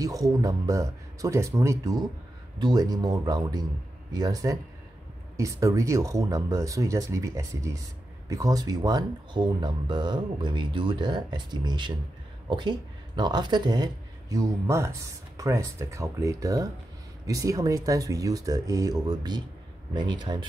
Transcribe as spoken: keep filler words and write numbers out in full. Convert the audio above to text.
Whole number, so there's no need to do any more rounding. You understand? It's already a whole number, so you just leave it as it is, because we want whole number when we do the estimation. Okay, now after that, you must press the calculator. You see how many times we use the A over B? Many times.